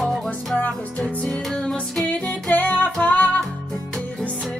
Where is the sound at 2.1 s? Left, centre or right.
Left.